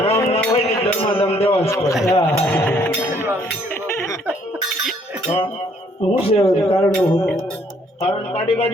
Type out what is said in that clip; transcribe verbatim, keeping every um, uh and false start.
રામ ના હોય ને ધર્માધામ દેવા જ પડે. હા. હા. શું છે હવે કારણ હું? કારણ કાઢી કાઢી.